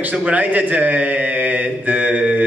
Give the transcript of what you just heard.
So when I did the